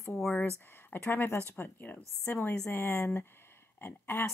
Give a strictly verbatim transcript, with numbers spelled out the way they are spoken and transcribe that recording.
I try my best to put, you know, similes in and